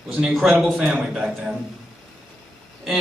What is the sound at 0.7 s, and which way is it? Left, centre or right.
Speech, centre.